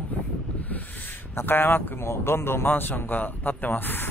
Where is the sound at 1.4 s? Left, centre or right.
Left.